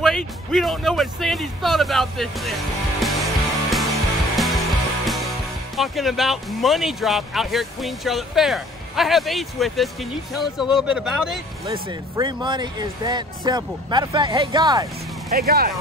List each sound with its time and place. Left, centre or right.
0.0 s speech: centre
3.7 s music: centre
5.8 s speech: centre
11.6 s speech: centre
15.3 s speech: right